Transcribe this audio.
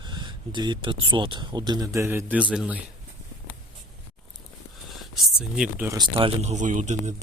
2500, 1,9 дизельний. Сценік дорестайлінговий.